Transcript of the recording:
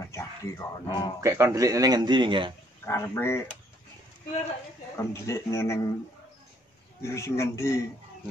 Jati kono. Kayak kon delik ning ngendi nggih? Karepe kon delik ning wis ngendi.